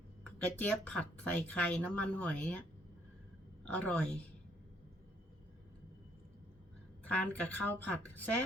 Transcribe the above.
กระเจี๊ยบผัดใส่ไข่น้ำมันหอยเนี่ย อร่อย ทานกับข้าวผัดแซ่